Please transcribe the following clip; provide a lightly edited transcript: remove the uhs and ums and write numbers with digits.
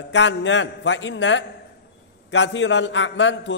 การงาน فإن كثير الأعمال.